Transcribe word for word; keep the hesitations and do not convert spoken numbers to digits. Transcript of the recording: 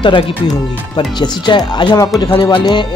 तरह की पी होंगी, पर जैसी चाय आज हम आपको दिखाने वाले हैं।